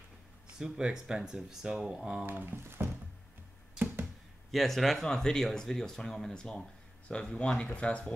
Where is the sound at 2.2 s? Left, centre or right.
Right.